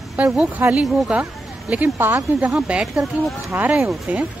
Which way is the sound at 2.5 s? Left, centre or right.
Centre.